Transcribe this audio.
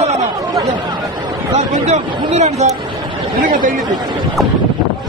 Sir కొంచెం ముందు రండి సార్, వెనక తగిలింది.